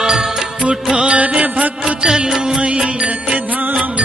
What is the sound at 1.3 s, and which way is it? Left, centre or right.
Mantra, right.